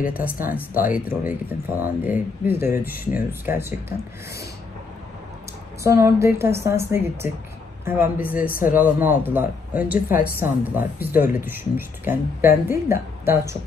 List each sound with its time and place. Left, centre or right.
0.1 s speech: centre
5.9 s speech: centre
8.4 s speech: left
8.7 s speech: centre